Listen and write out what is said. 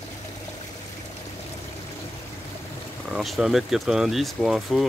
Alors je fais 1m90 pour info,